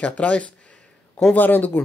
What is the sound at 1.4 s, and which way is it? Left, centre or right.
Speech, left.